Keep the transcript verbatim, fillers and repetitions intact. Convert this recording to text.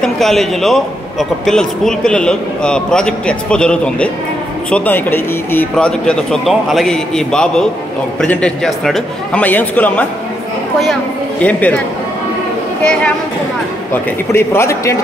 కాలేజీలో ఒక పిల్లలు, స్కూల్ పిల్లలు ప్రాజెక్ట్ ఎక్స్పో జరుగుతుంది. చూద్దాం ఇక్కడ ఈ ఈ ప్రాజెక్ట్ ఏదో చూద్దాం. అలాగే ఈ బాబు ఒక ప్రజెంటేషన్ చేస్తున్నాడు. అమ్మ, ఏం స్కూల్ అమ్మా? ఏం పేరు? కే హేమంత్ కుమార్. ఓకే, ఇప్పుడు ఈ ప్రాజెక్ట్ ఏంటి?